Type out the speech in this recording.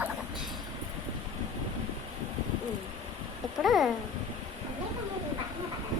ఇప్పుడు.